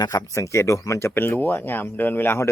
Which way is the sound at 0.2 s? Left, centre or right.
Left.